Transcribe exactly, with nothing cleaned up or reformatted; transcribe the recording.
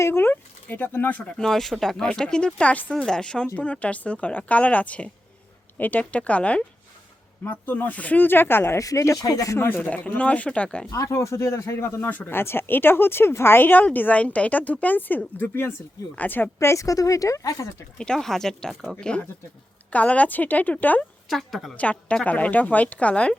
এগুলোর? এটা আপনার নয়শো টাকা। নয়শো টাকা। এটা কিন্তু টার্সেল দেয়, সম্পূর্ণ টার্সেল করা। কালার আছে, এটা একটা কালার, মাত্র নয়শো টাকা। ফিরোজা কালার। আসলে এটা খুব সুন্দর দেখেন, নয়শো টাকায়। আঠারোশো দুই হাজার শাড়ি মাত্র নয়শো টাকা। আচ্ছা, এটা হচ্ছে ভাইরাল ডিজাইনটা, এটা dupion silk. Dupion silk pure. আচ্ছা, প্রাইস কত ভাই এটা? এক হাজার টাকা। এটাও হাজার টাকা। ওকে, হাজার টাকা। কালার আছে এটাই টোটাল চারটা কালার। চারটা কালার। এটা হোয়াইট কালার।